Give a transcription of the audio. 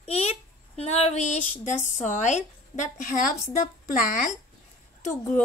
It nourish the soil that helps the plant to grow.